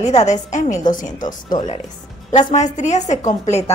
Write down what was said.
En $1,200. Las maestrías se completan.